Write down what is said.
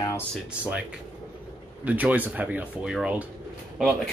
House. It's like the joys of having a 4-year-old. I got the